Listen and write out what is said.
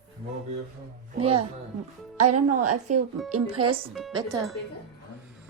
More beautiful? Yeah. I don't know, I feel impressed better.